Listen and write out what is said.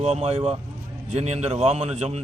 કરવામાં આવ્યા, જેની અંદર વામન.